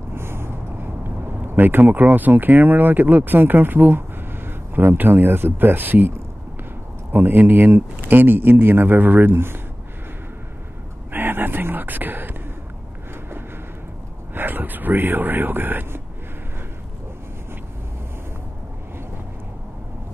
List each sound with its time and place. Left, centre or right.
0.1 s speech: right
11.1 s a sound: right
14.3 s speech: right